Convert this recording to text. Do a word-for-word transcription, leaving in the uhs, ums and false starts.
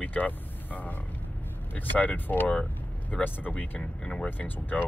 Week up. Um, excited for the rest of the week and, and where things will go.